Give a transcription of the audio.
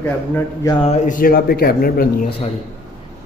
Cabinet या इस जगह पे कैबिनेट बननी है सारी।